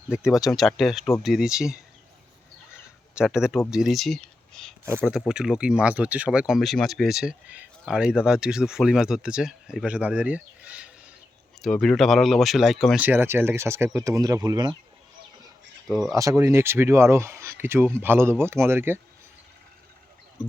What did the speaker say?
দেখতে পাচ্ছ আমি চারটে টোপ দিয়ে দিয়েছি, চারটেতে টোপ দিয়ে দিয়েছি। তারপরে তো প্রচুর লোকই মাছ ধরছে, সবাই কম বেশি মাছ পেয়েছে। আর এই দাদা হচ্ছে শুধু ফলি মাছ ধরতেছে এই পাশে দাঁড়িয়ে দাঁড়িয়ে। তো ভিডিওটা ভালো লাগলে অবশ্যই like, comment, share আর চ্যানেলটাকে সাবস্ক্রাইব করতে বন্ধুরা ভুলবে না। তো আশা করি নেক্সট ভিডিও আরও কিছু ভালো দেবো তোমাদেরকে।